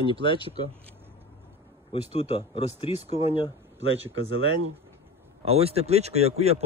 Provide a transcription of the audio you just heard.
Плечика. Ось тут розтріскування, плечика зелені. А ось тепличка, яку я